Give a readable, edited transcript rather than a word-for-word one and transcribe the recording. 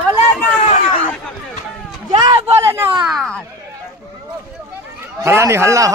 भोलेनाथ, जय भोलेनाथ। हल्ला नहीं, हल्ला।